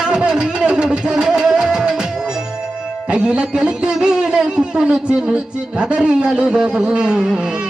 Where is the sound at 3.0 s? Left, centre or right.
Centre.